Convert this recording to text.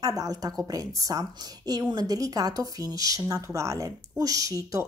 Ad alta coprenza e un delicato finish naturale, uscito